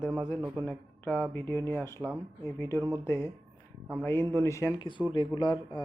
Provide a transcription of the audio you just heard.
মাঝে নতুন একটা ভিডিও নিয়ে আসলাম। এই ভিডিওর মধ্যে আমরা ইন্দোনেশিয়ান কিছু রেগুলার।